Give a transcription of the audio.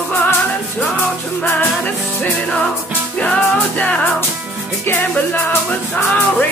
And told to my city, no, go down. Again, my love was.